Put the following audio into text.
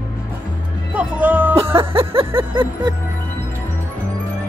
Buffalo!